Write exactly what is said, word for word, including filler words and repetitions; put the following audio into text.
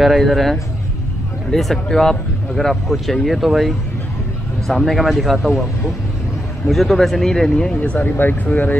वगैरह इधर हैं, ले सकते हो आप अगर आपको चाहिए तो भाई। सामने का मैं दिखाता हूँ आपको, मुझे तो वैसे नहीं लेनी है ये सारी बाइक्स वगैरह।